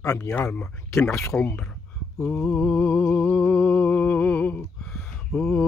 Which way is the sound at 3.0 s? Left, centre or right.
Centre.